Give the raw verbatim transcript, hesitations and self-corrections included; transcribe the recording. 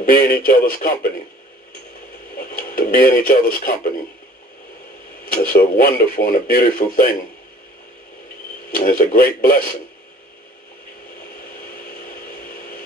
Be in each other's company. To be in each other's company. It's a wonderful and a beautiful thing. And it's a great blessing.